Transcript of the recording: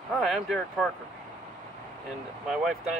Hi, I'm Derek Parker, and my wife Dinah.